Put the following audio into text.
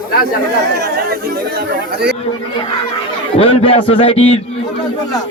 Welfare সোসাইটির।